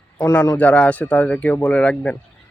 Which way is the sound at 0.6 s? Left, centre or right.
Centre.